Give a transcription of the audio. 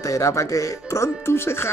Entera pa que prontu se